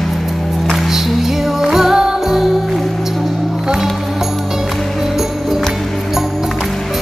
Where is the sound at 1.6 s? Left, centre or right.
Centre.